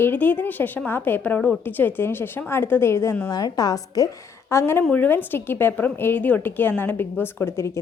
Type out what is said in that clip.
എഴുതിയതിന് ശേഷം ആ പേപ്പർ അവിടെ ഒട്ടിച്ചു വെച്ചതിന് ശേഷം അടുത്തത് എഴുതുക എന്നതാണ് ടാസ്ക്. അങ്ങനെ മുഴുവൻ സ്റ്റിക്കി പേപ്പറും എഴുതി ഒട്ടിക്കുക എന്നാണ് ബിഗ് ബോസ് കൊടുത്തിരിക്കുന്നത്.